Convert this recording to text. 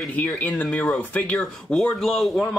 Here in the Miro figure. Wardlow, one of